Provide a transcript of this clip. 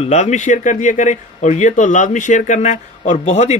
लाजमी शेयर कर दिया करें और ये तो लाजमी शेयर करना है। और बहुत ही।